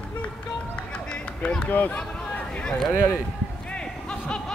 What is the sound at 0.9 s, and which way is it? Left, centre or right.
Run, left.